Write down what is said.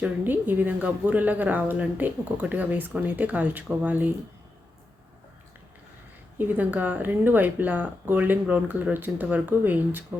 చూడండి, ఈ విధంగా బూరెలాగా రావాలంటే ఒక్కొక్కటిగా వేసుకొని అయితే కాల్చుకోవాలి. ఈ విధంగా రెండు వైపులా golden brown colour వచ్చేంత వరకు వేయించుకోవాలి.